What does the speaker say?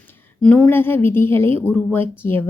நூலக விதிகளை உருவாக்கியவர்.